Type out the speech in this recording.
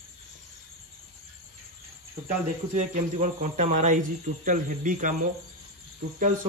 Total ଦେଖୁଥିବେ କେମିତି କ'ଣ କଣ୍ଟା ମାରା ହେଇଛି, ଟୋଟାଲ ହେଭି କାମ ଟୋଟାଲ।